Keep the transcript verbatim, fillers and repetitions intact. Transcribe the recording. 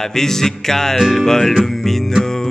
Vesical volumino.